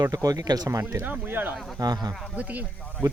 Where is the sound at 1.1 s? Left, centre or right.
Right.